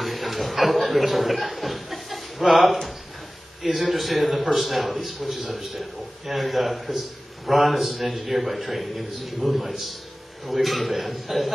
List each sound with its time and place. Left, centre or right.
0.0 s a man's voice: centre